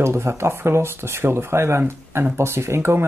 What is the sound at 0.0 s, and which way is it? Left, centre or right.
Speech, right.